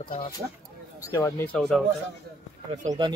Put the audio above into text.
होता है वहाँ पे, उसके बाद में ही सौदा होता है। अगर सौदा नहीं।